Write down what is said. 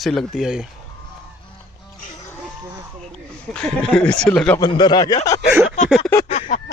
लगती है ये। इसे लगा बंदर आ गया।